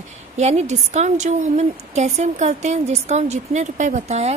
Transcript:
यानी डिस्काउंट जो हमें कैसे हम करते हैं, डिस्काउंट जितने रुपए बताया।